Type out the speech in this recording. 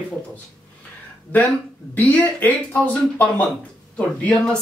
4,000. Then DA 8,000 per month. तो dearness.